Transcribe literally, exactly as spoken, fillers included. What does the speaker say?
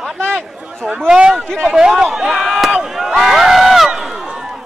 Số mười, chỉ có bố bỏ.